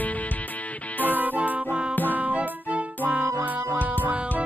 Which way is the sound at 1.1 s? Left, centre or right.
Right.